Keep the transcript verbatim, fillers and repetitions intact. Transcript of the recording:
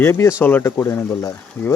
ABS சோலார்டெக் கூட இணைந்துள்ள.